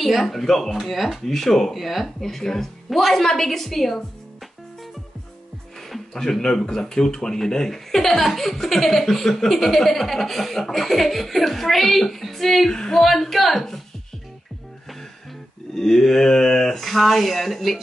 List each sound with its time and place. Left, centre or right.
0.0 s chuckle: centre
2.1 s speech: centre
5.8 s music: centre
6.4 s speech: centre
9.4 s chuckle: centre
12.7 s speech: centre
13.0 s chuckle: centre
15.7 s speech: centre
16.8 s chuckle: centre